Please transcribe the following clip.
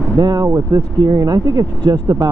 Now with this gearing, I think it's just about